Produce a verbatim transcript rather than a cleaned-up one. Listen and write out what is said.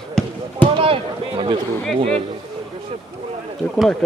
Un arbitru bun. Recunosc că.